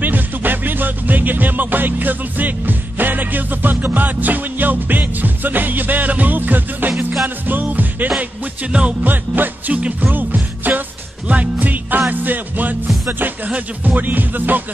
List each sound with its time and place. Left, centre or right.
0.0 s music: right
8.2 s music: right
9.0 s music: right